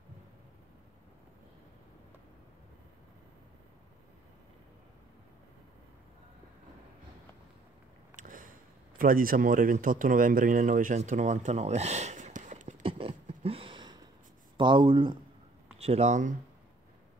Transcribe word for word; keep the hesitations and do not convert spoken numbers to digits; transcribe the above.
Fra Disamore, ventotto novembre millenovecentonovantanove. Paul Celan.